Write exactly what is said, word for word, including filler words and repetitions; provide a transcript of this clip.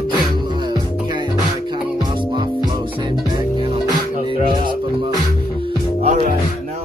Can't lie, kinda lost my flow. Sit back and I'm rocking it just for mo. Alright, now.